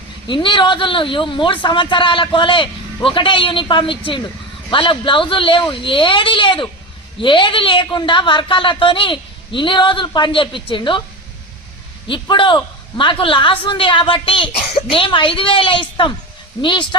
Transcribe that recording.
ఇన్ని రోజులు 3 సంవత్సరాల కోలే ఒకటే యూనిఫామ్ ఇచ్చిండు. వాళ్ళ బ్లౌజులు లేవు, ఏది లేదు. ఏది లేకుండా వర్కర్లతోని ఇన్ని రోజులు పని చేపించిండు. ఇప్పుడు మాకు లాస్ ఉంది కాబట్టి మేము 5,000 ఇస్తాం, మీ ఇష్టం.